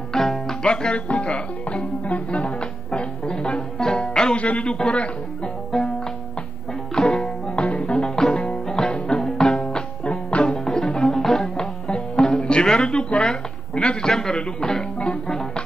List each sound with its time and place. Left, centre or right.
0.1 s music: centre
4.4 s speech: left
5.7 s music: centre
7.0 s music: centre
14.1 s a man's voice: centre
15.0 s music: left